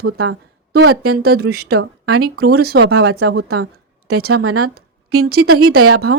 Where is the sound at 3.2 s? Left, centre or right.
Right.